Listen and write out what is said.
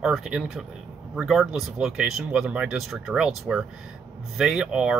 are, regardless of location, whether my district or elsewhere, they are